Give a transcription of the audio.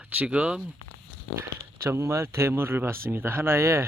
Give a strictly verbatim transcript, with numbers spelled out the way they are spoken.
지금 정말 대물을 봤습니다. 하나의.